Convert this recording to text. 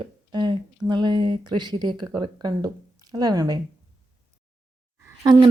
നല്ല കൃഷിയുടെയൊക്കെ കുറേ കണ്ടു. അല്ലേ വേണ്ടേ? അങ്ങനെ.